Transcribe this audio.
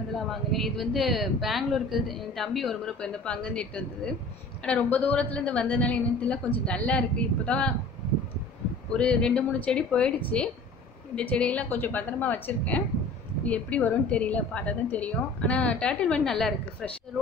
இதெல்லாம் வாங்கினேன். இது வந்து பெங்களூருக்கு என் தம்பி ஒரு முறை போயிருந்தப்போ அங்கேருந்து எட்டு வந்தது. ஆனால் ரொம்ப தூரத்துலேருந்து வந்ததுனால என்னன்னு தெரியல, கொஞ்சம் நல்லா இருக்குது. இப்போ தான் ஒரு 2-3 செடி போயிடுச்சு. இந்த செடியெல்லாம் கொஞ்சம் பத்திரமா வச்சுருக்கேன். இது எப்படி வரும்னு தெரியல, பார்த்தா தான் தெரியும். ஆனால் டேட்டில் வந்து நல்லா இருக்குது, ஃப்ரெஷ்.